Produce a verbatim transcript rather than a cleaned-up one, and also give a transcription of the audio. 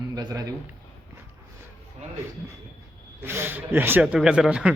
गजरा देऊ. यशा, तू गजरा.